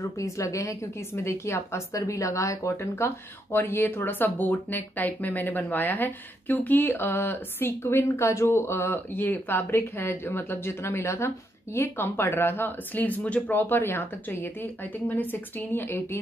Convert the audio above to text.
Rupees लगे हैं, क्योंकि इसमें देखिए आप अस्तर भी लगा है कॉटन का, और ये थोड़ा सा बोट नेक टाइप में मैंने बनवाया है, क्योंकि सीक्विन का जो ये फैब्रिक है, मतलब जितना मिला था ये कम पड़ रहा था। स्लीव्स मुझे प्रॉपर यहाँ तक चाहिए थी। I think मैंने 16 या 18